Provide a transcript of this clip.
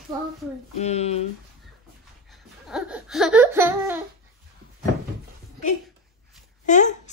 Huh?